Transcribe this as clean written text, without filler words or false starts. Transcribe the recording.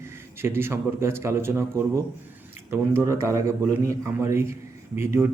সেটি সম্পর্কে আজকে আলোচনা করব। তো বন্ধুরা, তার আগে বলে নিই, আমার এই ভিডিও।